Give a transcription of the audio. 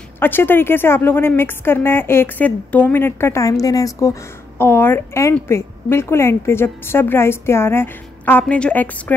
अच्छे तरीके से आप लोगों ने मिक्स करना है, 1 से 2 मिनट का टाइम देना है इसको। और एंड पे, बिल्कुल एंड पे जब सब राइस तैयार है, आपने जो